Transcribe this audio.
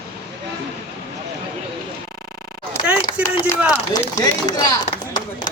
Jai Chiranjeeva.